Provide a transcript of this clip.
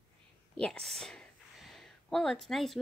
Yes. Well, it's nice.